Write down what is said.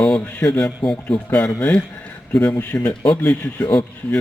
O 7 punktów karnych, które musimy odliczyć od